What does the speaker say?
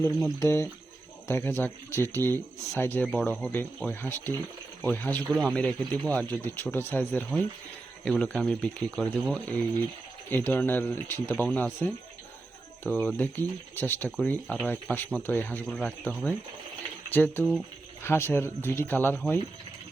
মধ্যে দেখা যাক যেটি সাইজে বড় হবে ওই হাঁসগুলো আমি রেখে দিব, আর যদি ছোট সাইজের হয় এগুলোকে আমি বিক্রি করে দেব। এই এই ধরনের চিন্তা ভাবনা আছে। তো দেখি, চেষ্টা করি আরও এক মাস মতো এই হাঁসগুলো রাখতে হবে। যেহেতু হাঁসের দুইটি কালার হয়।